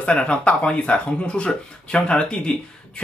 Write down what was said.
赛场上大放异彩，横空出世，全场的弟弟。